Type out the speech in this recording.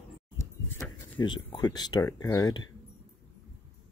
Here's a quick start guide.